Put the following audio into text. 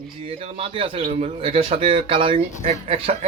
জি, এটার মাদি আছে, এটার সাথে কালারিং।